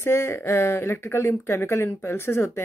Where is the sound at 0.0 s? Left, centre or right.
Left.